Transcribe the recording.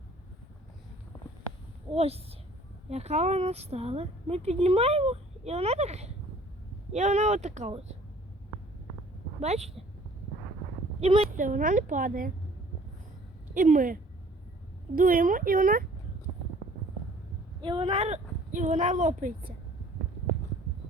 Ось яка вона стала. Ми піднімаємо, і вона так. І вона отака от. Бачите? І ми, вона не падає. І ми дуємо, і вона лопається.